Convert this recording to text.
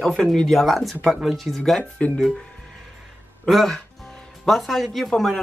Aufhören, mir die Haare anzupacken, weil ich die so geil finde. Was haltet ihr von meiner